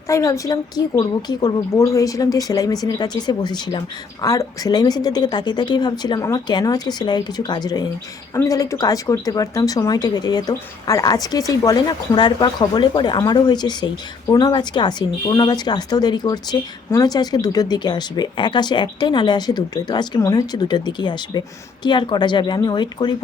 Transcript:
তাই ভাবছিলাম কী করবো কী করবো, বোর হয়েছিলাম, দিয়ে সেলাই মেশিনের কাছে এসে বসেছিলাম। আর সেলাই মেশিনটার দিকে তাকিয়ে তাকিয়ে ভাবছিলাম আমার কেন আজকে সেলাইয়ের কিছু কাজ রয়েনি, আমি তাহলে একটু কাজ করতে পারতাম, সময়টা কেটে যেত। আর আজকে সেই বলে না খোঁড়ার পা খবলে পড়ে, আমারও হয়েছে সেই। প্রণব আজকে আসেনি, প্রণব আজকে আসতেও দেরি করছে, মনে হচ্ছে আজকে 2টোর দিকে আসবে। এক আসে একটাই, নালে আসে দুটোয়। তো আজকে মনে হচ্ছে 2টোর দিকেই আসবে। কী আর করা যাবে, আমি ওয়েট করি।